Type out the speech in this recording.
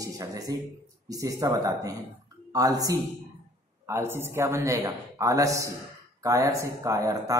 विशेषण। जैसे विशेषता बताते हैं, आलसी, आलसी से क्या बन जाएगा? आलस्य। कायर से कायरता।